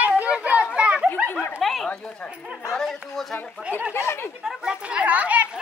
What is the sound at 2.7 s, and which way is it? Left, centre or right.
Speech, centre.